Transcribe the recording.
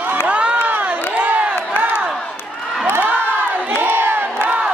Валера! Валера!